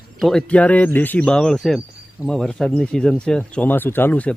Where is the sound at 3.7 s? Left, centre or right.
Left.